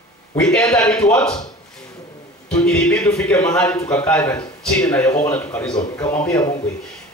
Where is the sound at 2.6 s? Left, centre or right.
Centre.